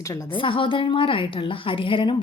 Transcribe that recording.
സഹോദരന്മാരായിട്ടുള്ള ഹരിഹരനും.